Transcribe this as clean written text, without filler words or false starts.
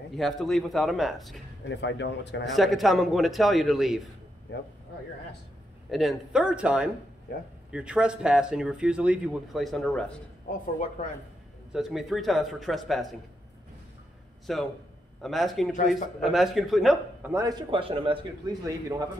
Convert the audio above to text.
You have to leave without a mask. And if I don't, what's going to happen? The second time I'm going to tell you to leave. Yep. Oh, your ass. And then third time, you're trespassing, you refuse to leave, you will be placed under arrest. Oh, for what crime? So it's going to be 3 times for trespassing. So I'm asking you to please, I'm asking you to please, no, I'm not asking you a question. I'm asking you to please leave. You don't have a